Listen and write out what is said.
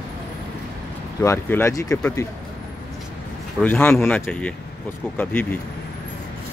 जो आर्कियोलॉजी के प्रति रुझान होना चाहिए उसको कभी भी।